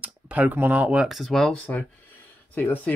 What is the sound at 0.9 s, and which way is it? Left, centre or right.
Speech, centre.